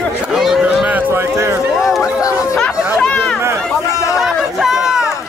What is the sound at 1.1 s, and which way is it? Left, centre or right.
Speech, right.